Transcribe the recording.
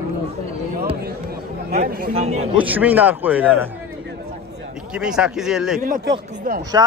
3000 narx qo'yiladi. 2850. 29'da. O'sha.